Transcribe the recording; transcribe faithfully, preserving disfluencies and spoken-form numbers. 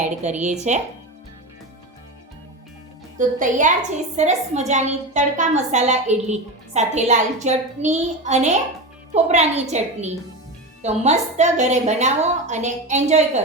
Add કરીએ છીએ. તો તૈયાર છે સરસ મજાની તડકા મસાલા ઇડલી, સાથે લાલ ચટણી અને કોપરાની ચટણી. તો મસ્ત ઘરે બનાવો અને એન્જોય કરો.